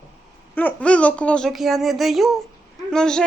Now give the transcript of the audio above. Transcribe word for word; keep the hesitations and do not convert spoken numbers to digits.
Ну, вилок, ложок я не даю, ноже.